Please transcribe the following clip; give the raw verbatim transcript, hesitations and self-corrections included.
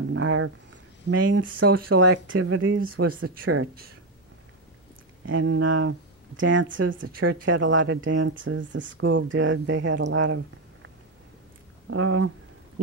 Our main social activities was the church and uh, dances. The church had a lot of dances. The school did. They had a lot of uh,